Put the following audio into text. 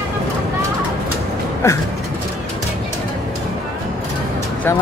Sama.